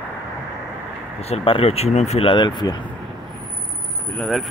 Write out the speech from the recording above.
Es el barrio chino en Filadelfia. Filadelfia.